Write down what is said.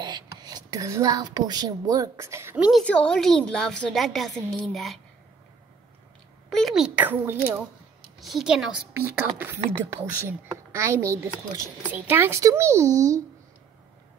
The love potion works. I mean, he's already in love, so that doesn't mean that. But it'll be cool, you know. He can now speak up with the potion. I made this potion. Say thanks to me.